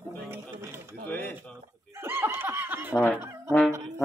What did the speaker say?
Dito eh.